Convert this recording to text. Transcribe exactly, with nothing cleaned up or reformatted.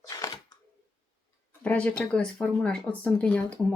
W razie czego jest formularz odstąpienia od umowy.